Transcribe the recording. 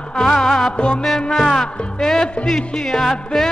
Από μένα ευτυχία.